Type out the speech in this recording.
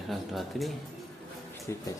Раз, два, три, четыре, пять.